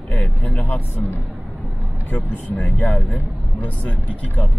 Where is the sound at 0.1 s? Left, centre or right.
Left.